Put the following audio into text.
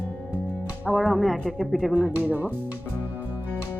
আবারও আমি একে একে পিঠেগুলো দিয়ে দেবো।